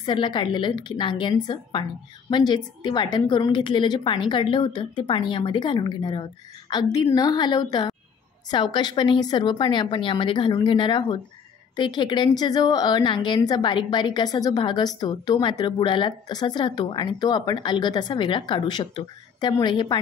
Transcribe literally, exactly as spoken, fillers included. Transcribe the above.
मिक्सरला काढलेलं नांग्यांचं पाणी, म्हणजेच ते वाटण करून घेतलेलं जे पाणी काढलं होतं ते पाणी यामध्ये घालून घेणार आहोत. अगदी न हलवता सावकाशपणे हे सर्व पाणी आपण यामध्ये घालून घेणार आहोत. ते खेकड्यांचा जो नांग्यांचा बारीक बारीक असा जो भाग असतो तो मात्र बुडाला तसाच राहतो आणि तो आपण अलगद असा वेगळा काढू शकतो. त्यामुळे हे पाणी.